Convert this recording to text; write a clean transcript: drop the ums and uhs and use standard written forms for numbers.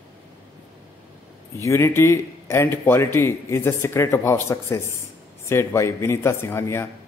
Unity and quality is the secret of our success, said by Vinita Singhania,